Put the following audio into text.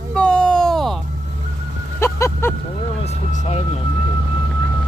뭐! 저거는 사람이 없는데.